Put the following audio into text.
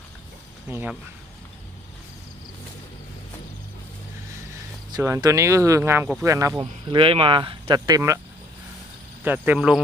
นี่ครับ ส่วนตัวนี้ก็คืองามกว่าเพื่อนนะผมเลื้อยมาจัดเต็มละ จัดเต็มลง